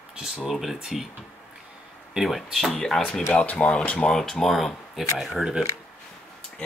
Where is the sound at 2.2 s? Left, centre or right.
Centre.